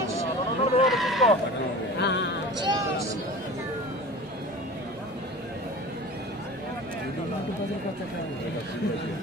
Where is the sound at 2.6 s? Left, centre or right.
Centre.